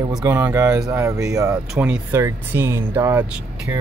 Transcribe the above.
Hey, what's going on, guys? I have a 2013 Dodge